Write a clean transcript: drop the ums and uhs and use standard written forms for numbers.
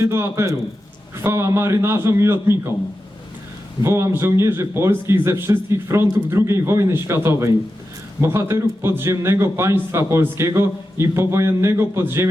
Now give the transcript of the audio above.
Do apelu. Chwała marynarzom i lotnikom. Wołam żołnierzy polskich ze wszystkich frontów II wojny światowej, bohaterów podziemnego państwa polskiego i powojennego podziemia.